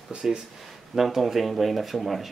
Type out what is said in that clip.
Vocês não estão vendo aí na filmagem.